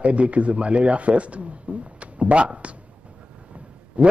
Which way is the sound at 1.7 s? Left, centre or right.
Right.